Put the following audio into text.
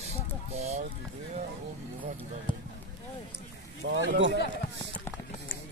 بال جیہدے آ، اوہ وی۔ بال۔